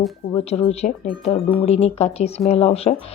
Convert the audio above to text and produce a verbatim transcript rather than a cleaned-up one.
ખૂબ જ જરૂરી છે, નહીંતર ડુંગળીની કાચી સ્મેલ આવશે.